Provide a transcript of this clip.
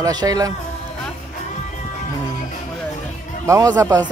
Hola, Sheila. Vamos a pasar.